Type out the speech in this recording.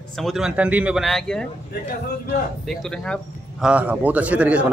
समुद्र मंथन में बनाया गया है, देख तो रहे हैं आप। हाँ हाँ, बहुत अच्छे तरीके से।